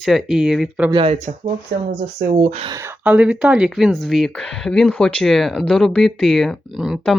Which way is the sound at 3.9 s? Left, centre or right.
Centre.